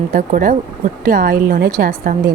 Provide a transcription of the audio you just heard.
అంతా కూడా ఉట్టి ఆయిల్లోనే చేస్తాం దీన్ని.